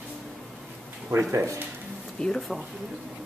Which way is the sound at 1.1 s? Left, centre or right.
Right.